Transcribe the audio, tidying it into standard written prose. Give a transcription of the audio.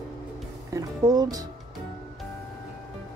And hold.